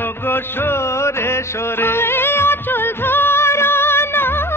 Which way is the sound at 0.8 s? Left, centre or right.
Left.